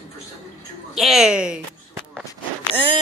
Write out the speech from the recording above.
Yay!